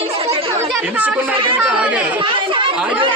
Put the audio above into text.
తెలుసుకున్నారు కనుక ఆగారు. ఆగారు.